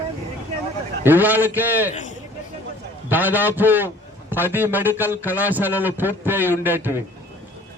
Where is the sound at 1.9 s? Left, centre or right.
Left.